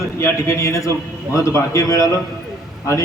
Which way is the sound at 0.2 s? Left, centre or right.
Left.